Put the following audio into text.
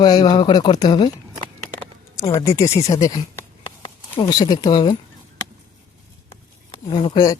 এইভাবে করে করতে হবে। এবার দ্বিতীয় সীসা দেখেন, অবশ্যই দেখতে পাবেন। এভাবে করে।